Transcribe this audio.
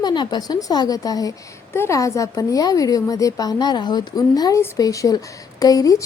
मनापासून स्वागत आहे. तर आज आपण या व्हिडिओमध्ये पाहणार आहोत उन्हाळी स्पेशल कैरी.